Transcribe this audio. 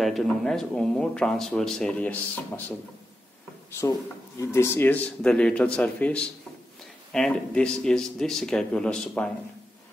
That is known as omotransversarius muscle. So this is the lateral surface and this is the scapular spine.